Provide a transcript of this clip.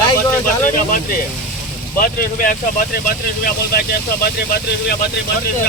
32, 32 રૂપિયા, 32, 32 રૂપિયા, 132, 32 રૂપિયા બોલ ભાઈ, 132, 32 રૂપિયા, 32, 32 રૂપિયા.